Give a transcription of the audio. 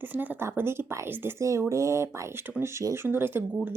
না। তারপরে দেখি পায়েস দিছে, ওরে পায়েসটুকুনি সেই সুন্দর হয়েছে, গুড়।